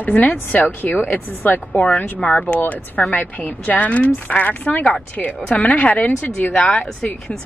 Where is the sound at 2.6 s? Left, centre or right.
Left.